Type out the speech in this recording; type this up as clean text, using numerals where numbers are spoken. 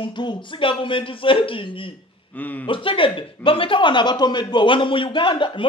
Muntu si gavumenti setting. Okitegedde? Bameka wano abatomeddwa wano mu Uganda?